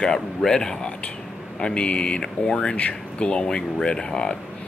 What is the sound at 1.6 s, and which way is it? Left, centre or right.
Speech, left.